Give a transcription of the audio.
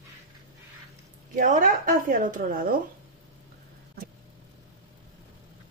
Y ahora hacia el otro lado.